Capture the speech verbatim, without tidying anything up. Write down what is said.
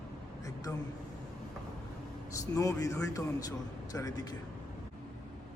একদম স্নো বিধৌত অঞ্চল চারিদিকে।